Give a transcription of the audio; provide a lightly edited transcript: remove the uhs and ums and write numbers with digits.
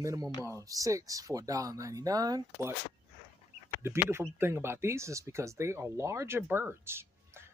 Minimum of 6 for $1.99. But the beautiful thing about these is because they are larger birds.